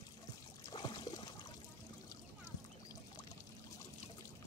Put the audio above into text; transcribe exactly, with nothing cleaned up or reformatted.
(no speech)